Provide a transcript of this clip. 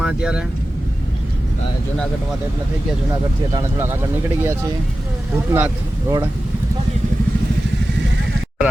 અત્યારે જુનાગઢમાં તો એટલે થઈ ગયા. જુનાગઢથી અટાણે થોડાક આગળ નીકળી ગયા છે, ભૂતનાથ રોડ.